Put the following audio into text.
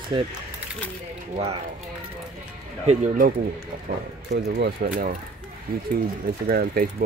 Wow. Hit your local Toys R Us right now. YouTube, Instagram, Facebook.